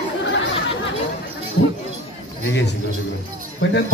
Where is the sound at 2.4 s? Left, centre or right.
Left.